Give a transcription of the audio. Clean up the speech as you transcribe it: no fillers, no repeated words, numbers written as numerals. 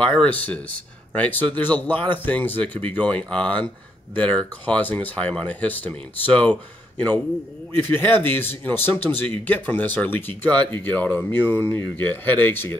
Viruses, right? So there's a lot of things that could be going on that are causing this high amount of histamine. So, if you have these, symptoms that you get from this are leaky gut, you get autoimmune, you get headaches, you get